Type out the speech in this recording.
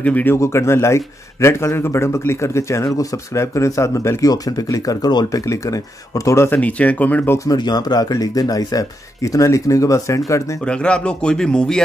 Video को करना like, red colour के बटन पर क्लिक करके चैनल को सब्सक्राइब करें, साथ में बेल की ऑप्शन पर क्लिक कर ऑल पे क्लिक करें और थोड़ा सा नीचे है कमेंट बॉक्स में और यहाँ पर आकर लिख दें नाइस ऐप। इतना लिखने के बाद सेंड कर दें। और अगर आप लोग कोई भी मूवी